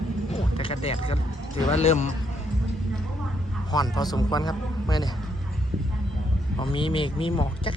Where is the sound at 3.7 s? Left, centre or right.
Centre.